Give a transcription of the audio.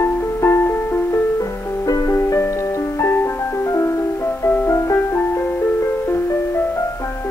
(no speech)